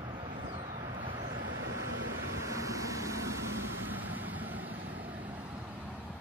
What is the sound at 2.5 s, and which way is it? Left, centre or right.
Vehicle, right.